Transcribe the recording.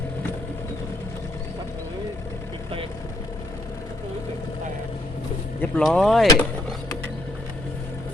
เรียบร้อย